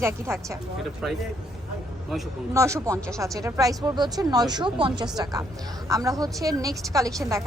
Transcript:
একই থাকছে। এটা প্রাইস 950। 950 আছে। এটার প্রাইস পড়বে হচ্ছে 950 টাকা। আমরা হচ্ছে নেক্সট কালেকশন দেখা।